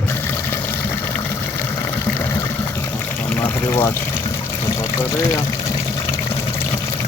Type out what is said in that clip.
Ось там нагрівач, це батарея.